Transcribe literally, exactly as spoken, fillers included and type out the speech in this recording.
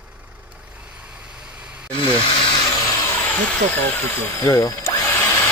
Ende. Heckstoff auch bitte. Ja, ja.